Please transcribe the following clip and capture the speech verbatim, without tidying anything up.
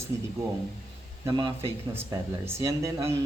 Ni Digong ng mga fake news peddlers. Yan din ang